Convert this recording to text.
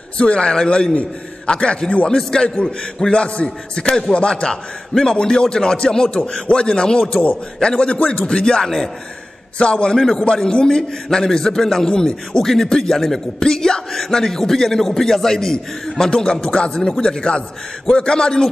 Sio hela ya laini. Akae akijua mimi sikai kurelax, sikai kula bata. Mimi mabondia wote nawatia moto, waje na moto. Yaani waje kweli tupigane. Sawa bwana, mimi nimekubali ngumi na nimezipenda ngumi. Ukinipiga nimekupiga na nikikupiga nimekupiga zaidi. Mandonga mtu kazi, nimekuja kikazi. Kwa hiyo kama.